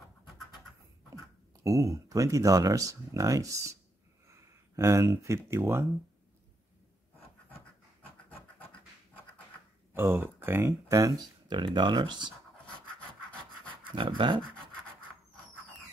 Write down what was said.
Ooh, $20. Nice. And 51. Okay, 10, $30. Not bad.